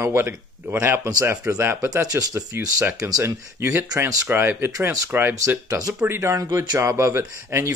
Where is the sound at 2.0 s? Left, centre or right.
Right.